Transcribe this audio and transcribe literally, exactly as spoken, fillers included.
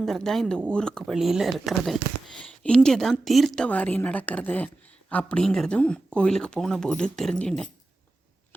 தான் இந்த ஊருக்கு வெளியில் இருக்கிறது. இங்கே தான் தீர்த்தவாரி நடக்கிறது அப்படிங்கிறதும் கோயிலுக்கு போன போது தெரிஞ்சுட்டேன்.